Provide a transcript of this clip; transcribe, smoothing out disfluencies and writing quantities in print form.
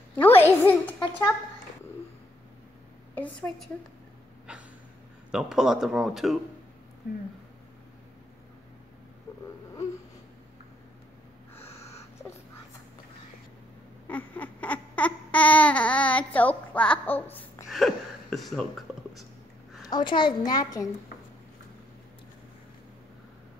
No, it isn't ketchup. Is this right tube? Don't pull out the wrong tube. There's lots of blood. So close. It's so close. I'll try the napkin.